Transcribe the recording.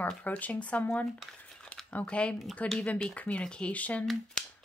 Or approaching someone. Okay, it could even be communication.